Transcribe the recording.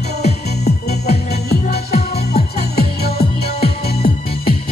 不管男女老少，欢唱乐悠悠。